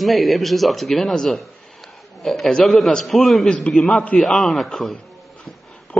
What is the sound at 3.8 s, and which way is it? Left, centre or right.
Speech, centre.